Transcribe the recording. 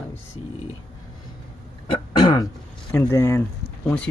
Let me see. And then once you